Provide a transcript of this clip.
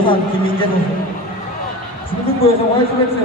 김민재 선수. 중등부에서 화이트백스.